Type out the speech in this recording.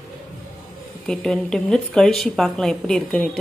Okay, 20 minutes கழிச்சு பார்க்கலாம் எப்படி இருக்குன்னுட்டு.